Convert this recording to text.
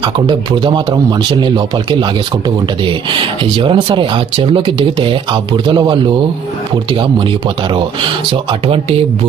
అక్కడ బురద మాత్రం మనుషుల్ని లోపలికి లాగేసుకుంటూ ఉంటది. ఎవరైనా సరే ఆ చెరువులోకి దిగితే ఆ బురదలో వాళ్ళు పూర్తిగా మునిగిపోతారు. సో అటువంటి